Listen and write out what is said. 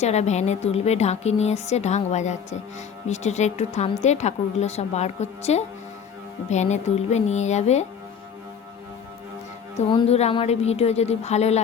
ওরা ভ্যানে তুলবে, ঢাকি নিয়ে এসছে, ঢাক বাজাচ্ছে। বৃষ্টিটা একটু থামতে ঠাকুরগুলো সব বার করছে, ভ্যানে তুলবে, নিয়ে যাবে। তো বন্ধুরা, আমার এই ভিডিও যদি ভালো লাগে।